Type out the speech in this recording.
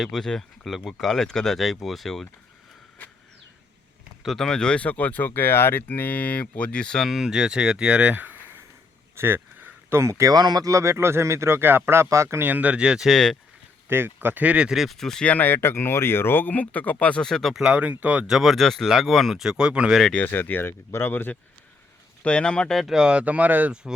આપ્યું છે, લગભગ કાલે જ કદાચ આપ્યું હશે એવું જ. તો તમે જોઈ શકો છો કે આ રીતની પોઝિશન જે છે એ અત્યારે છે. તો કહેવાનો મતલબ એટલો છે મિત્રો કે આપણા પાકની અંદર જે છે તે કથીરી, થ્રીપ્સ, ચૂસિયાના એટક નોરીએ રોગમુક્ત કપાસ હશે તો ફ્લાવરિંગ તો જબરજસ્ત લાગવાનું જ છે, કોઈ પણ વેરાયટી હશે અત્યારે, બરાબર છે. તો એના માટે તમારે.